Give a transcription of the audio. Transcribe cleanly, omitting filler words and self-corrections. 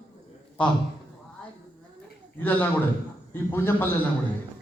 ആ, ഇതെല്ലാം കൂടെ, ഈ പുഞ്ഞപ്പല്ലെല്ലാം കൂടെ.